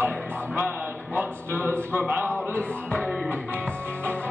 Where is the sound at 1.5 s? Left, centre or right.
Left.